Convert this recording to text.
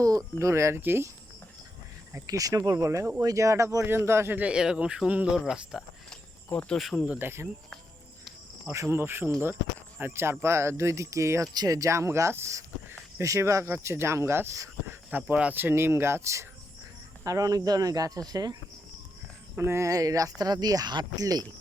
দূরে আর কি, কৃষ্ণপুর বলে ওই জায়গাটা পর্যন্ত আসলে এরকম সুন্দর রাস্তা, কত সুন্দর দেখেন, অসম্ভব সুন্দর। আর দুই দিকে হচ্ছে জাম গাছ, বেশিরভাগ হচ্ছে জাম গাছ, তারপর আছে নিম গাছ, আর অনেক ধরনের গাছ আছে। মানে এই রাস্তাটা দিয়ে হাঁটলে।